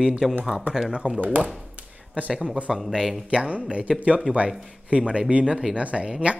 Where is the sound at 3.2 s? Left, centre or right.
Right.